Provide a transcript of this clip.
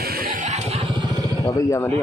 Và bây giờ mình đi.